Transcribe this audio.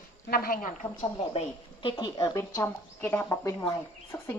Năm 2007, cây thị ở bên trong, cây đa bọc bên ngoài, sức sinh.